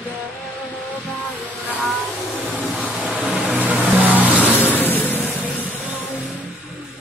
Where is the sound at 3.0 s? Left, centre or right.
Right.